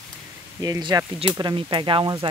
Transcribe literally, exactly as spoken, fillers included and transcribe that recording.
E ele já pediu pra mim pegar umas